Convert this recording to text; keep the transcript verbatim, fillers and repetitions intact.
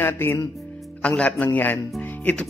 Natin ang lahat ng yan. Ito.